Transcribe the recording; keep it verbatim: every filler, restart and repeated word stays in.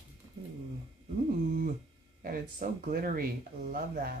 Ooh, ooh, that is so glittery. I love that.